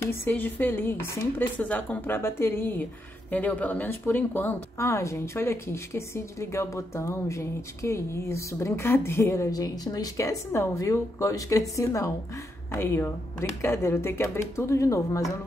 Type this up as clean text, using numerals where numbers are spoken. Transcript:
E seja feliz, sem precisar comprar bateria, entendeu? Pelo menos por enquanto. Ah, gente, olha aqui, esqueci de ligar o botão, gente. Que isso, brincadeira, gente. Não esquece não, viu? Eu esqueci não. Aí, ó, brincadeira, eu tenho que abrir tudo de novo, mas eu não